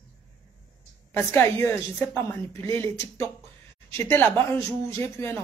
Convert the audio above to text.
Parce qu'ailleurs, je ne sais pas manipuler les TikTok. J'étais là-bas un jour, j'ai vu un